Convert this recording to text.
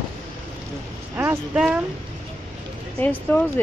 Hasta estos de